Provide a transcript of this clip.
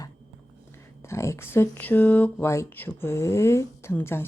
자, X축, Y축을 등장.